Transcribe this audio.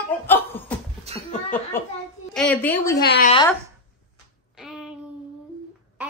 Oh. And then we have.